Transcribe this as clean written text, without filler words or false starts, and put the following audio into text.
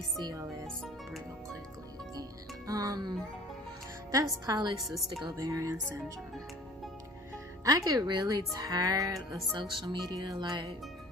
PCOS real quickly again. That's polycystic ovarian syndrome. I get really tired of social media. Like,